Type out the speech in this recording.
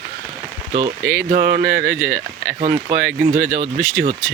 তো এই ধরনের এই যে এখন কয়েকদিন ধরে যাবৎ বৃষ্টি হচ্ছে।